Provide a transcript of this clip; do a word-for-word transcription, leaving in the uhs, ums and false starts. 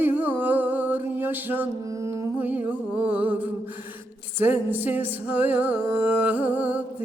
Yaşanmıyor sensiz hayat.